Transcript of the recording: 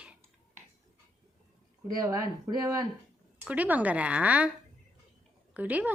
ಕುಡಿಯವಾನ್ ಕುಡಿಯವಾನ್. ಕುಡಿ ಬಂಗಾರ, ಕುಡಿ.